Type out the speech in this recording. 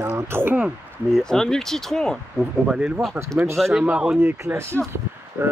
Un tronc, mais c'est un multitronc. On va aller le voir parce que même si c'est un marronnier classique,